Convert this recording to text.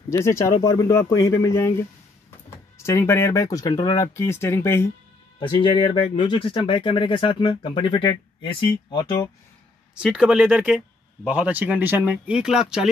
जैसे चारों power window आपको यहीं पे मिल जाएंगे। स्टीयरिंग पर एयरबैग, कुछ कंट्रोलर आपकी स्टीयरिंग पे ही, passenger airbag, music system back कैमरे के साथ में, company fitted AC, auto, seat cover leather के, बहुत अच्छी कंडीशन में। 1,40,000।